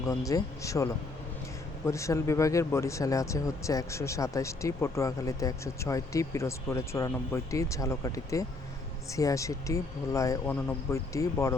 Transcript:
গঞ্জে 16। বরিশাল বিভাগের বরিশালে আছে হচ্ছে 127টি, পটুয়াখালীতে 106টি, পিরোজপুরে 94টি, ঝালকাঠিতে 86টি, ভোলায় 89টি, বড়।